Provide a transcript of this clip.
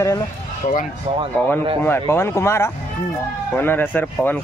Pavan. Pavan Kumar. Pavan Kumara owner ಹೆಸರು ಪವನ್.